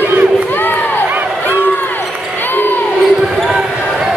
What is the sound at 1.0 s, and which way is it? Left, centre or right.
Crowd, right.